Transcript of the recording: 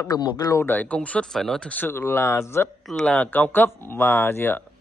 Được một cái lô đẩy công suất phải nói thực sự là rất là cao cấp và gì ạ?